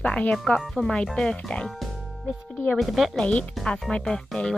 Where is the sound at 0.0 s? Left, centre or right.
Left.